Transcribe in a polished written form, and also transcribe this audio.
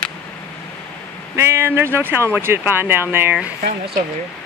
Man, there's no telling what you'd find down there. I found this over here.